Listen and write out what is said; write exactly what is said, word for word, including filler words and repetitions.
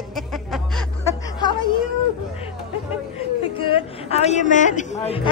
How are you? Good. How are you, Matt?